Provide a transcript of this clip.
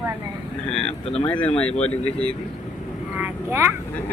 हा, तुला माहिती आहे ना माझी बॉडी कशी आहे ती? हा का?